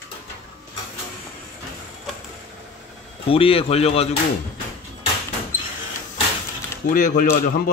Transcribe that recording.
고리에 걸려가지고 한